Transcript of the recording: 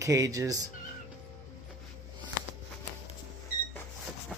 Cages.